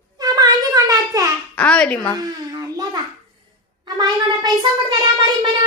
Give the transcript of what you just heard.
ഞാൻ വാങ്ങിക്കൊണ്ടേ. ആ വല്യമ്മ. നല്ലതാ. ആ വാങ്ങിക്കൊണ്ട പൈസ കൊണ്ട് തരാൻ പറയും.